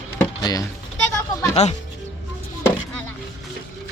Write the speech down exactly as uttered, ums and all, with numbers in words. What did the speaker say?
Ayan. Teka ko ba? Ah.